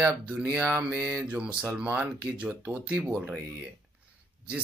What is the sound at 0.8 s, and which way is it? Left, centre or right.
Speech, centre.